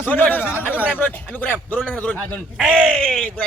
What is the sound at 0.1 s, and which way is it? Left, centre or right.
Speech, left.